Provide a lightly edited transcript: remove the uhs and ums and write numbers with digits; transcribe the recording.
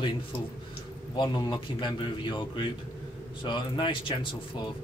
In for one unlucky member of your group. So a nice gentle flow.